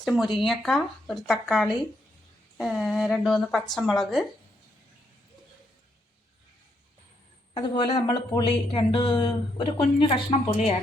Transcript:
ഇച്ചിരി മുരിങ്ങക്ക, ഒരു തക്കാളി, 2-3 പച്ചമുളക്, അതുപോലെ നമ്മൾ പുളി ഒരു കുഞ്ഞു കഷ്ണം പുളിയാണ്.